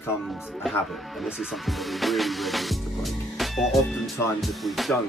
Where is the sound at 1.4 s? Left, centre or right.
Centre.